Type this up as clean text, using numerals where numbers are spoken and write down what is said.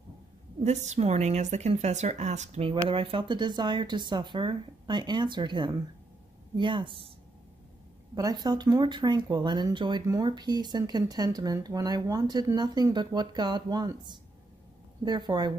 This morning, as the confessor asked me whether I felt the desire to suffer, I answered him, yes. But I felt more tranquil and enjoyed more peace and contentment when I wanted nothing but what God wants. Therefore I